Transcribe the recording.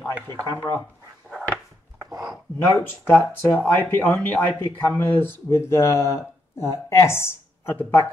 IP camera. Note that only IP cameras with the S at the back.